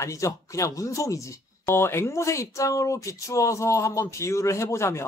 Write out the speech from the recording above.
아니죠. 그냥 운송이지. 앵무새 입장으로 비추어서 한번 비유를 해보자면.